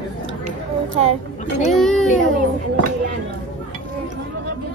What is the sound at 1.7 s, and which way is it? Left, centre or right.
Speech, centre.